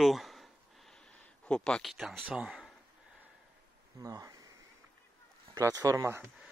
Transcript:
Chłopaki tam są. No. Platforma.